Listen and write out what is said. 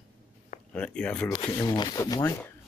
Let you have a look at him while I put him away.